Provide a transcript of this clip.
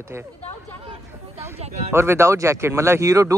थे और without jacket, मतलब हीरो।